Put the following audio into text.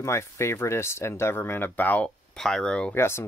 My favoriteest Endeavorman about Pyro. We got some